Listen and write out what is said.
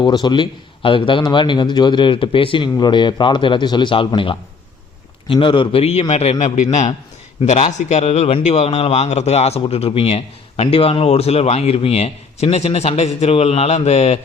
ஊரை சொல்லி அதுக்கு தகுந்த மாதிரி நீங்கள் வந்து ஜோதிடர்கிட்ட பேசி உங்களுடைய ப்ராப்ளத்தை எல்லாத்தையும் சொல்லி சால்வ் பண்ணிக்கலாம். இன்னொரு ஒரு பெரிய மேட்டர் என்ன அப்படின்னா, இந்த ராசிக்காரர்கள் வண்டி வாகனங்கள் வாங்குறதுக்கு ஆசைப்பட்டுட்டு இருப்பீங்க. வண்டி வாகனங்கள் ஒரு சிலர் வாங்கியிருப்பீங்க. சின்ன சின்ன சண்டை சச்சரவுகள்னால அந்த